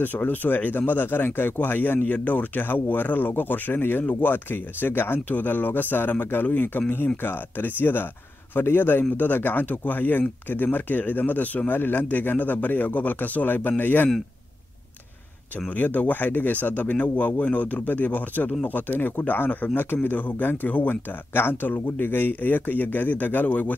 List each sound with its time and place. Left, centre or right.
0.0 s speech: left
15.7 s speech: left